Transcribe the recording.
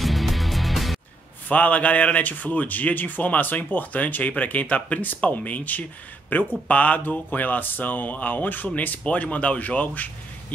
Fala galera Netflu, dia de informação importante aí para quem está principalmente preocupado com relação a onde o Fluminense pode mandar os jogos.